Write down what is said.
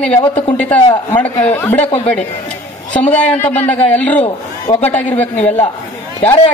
ನೀವು ಯಾವತ್ತೂ ಕುಂಠಿತ ಮಾಡಕ್ ಬಿಡಕ್ ಹೋಗ್ಬೇಡಿ. ಸಮುದಾಯ ಅಂತ ಬಂದಾಗ ಎಲ್ಲರೂ ಒಗ್ಗಟ್ಟಾಗಿರ್ಬೇಕು. ನೀವೆಲ್ಲ ಯಾರೇ.